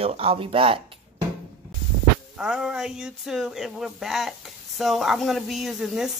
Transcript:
I'll be back. All right, YouTube, and we're back. So I'm going to be using this.